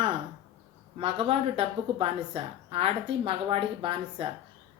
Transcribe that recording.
మగవాడు డబ్బుకు బానిస, ఆడది మగవాడికి బానిస.